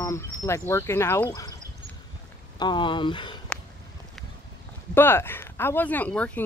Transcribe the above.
Like working out. But I wasn't working.